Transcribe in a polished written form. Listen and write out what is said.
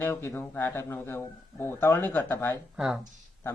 એવું કીધું કે આ ટાઈપનું કે બહુ ઉતાવળ નહીં કરતા ભાઈ. હા.